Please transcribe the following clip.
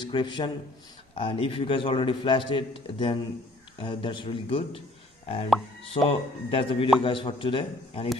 Description. And if you guys already flashed it, then that's really good. And so that's the video guys for today. And if